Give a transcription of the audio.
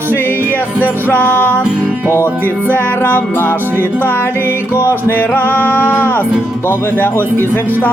Є сержант, офіцерам наш Віталій кожний раз доведе ось із генштабу.